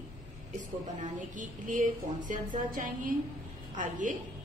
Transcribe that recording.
इसको बनाने के लिए कौन से अज्जा चाहिए, आइए।